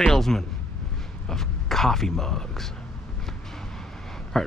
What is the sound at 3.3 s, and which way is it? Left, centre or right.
Vehicle, centre.